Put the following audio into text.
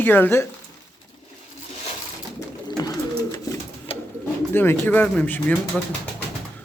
Geldi. Demek ki vermemişim. Bakın.